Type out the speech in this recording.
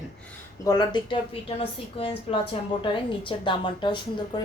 গলার দিকটা পিটানো sequence plus embroidery, নিচের দামানটাও সুন্দর করে।